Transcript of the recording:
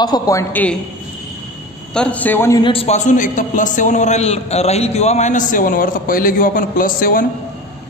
Of a point A. तर 7 युनिट्सपासून एक तर +7वर राहील किंवा -7वर. तर पहिले घेऊ आपण +7.